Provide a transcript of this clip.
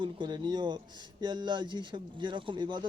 করে নিও। ইয়া আল্লাহ, যেসব যেরকম ইবাদত।